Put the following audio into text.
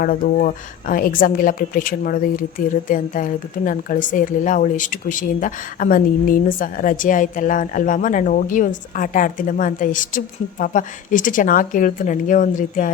ಮಾಡೋದು, ಎಕ್ಸಾಮ್ಗೆಲ್ಲ ಪ್ರಿಪ್ರೇಷನ್ ಮಾಡೋದು ಈ ರೀತಿ ಇರುತ್ತೆ ಅಂತ ಹೇಳ್ಬಿಟ್ಟು ನಾನು ಕಳಿಸೇ ಇರಲಿಲ್ಲ. ಅವಳು ಎಷ್ಟು ಖುಷಿಯಿಂದ, ಅಮ್ಮ ನೀನು ಸಹ ರಜೆ ಆಯ್ತಲ್ಲ ಅಲ್ವಾ ಅಮ್ಮ, ನಾನು ಹೋಗಿ ಒಂದು ಆಟ ಆಡ್ತೀನಮ್ಮ ಅಂತ ಎಷ್ಟು ಪಾಪ ಎಷ್ಟು ಚೆನ್ನಾಗಿ ಕೇಳ್ತು. ನನಗೆ ಒಂದು ರೀತಿ.